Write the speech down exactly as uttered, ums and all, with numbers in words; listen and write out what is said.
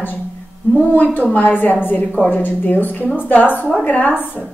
Muito mais é a misericórdia de Deus que nos dá a sua graça.